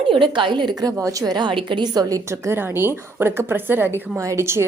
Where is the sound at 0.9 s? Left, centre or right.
Right.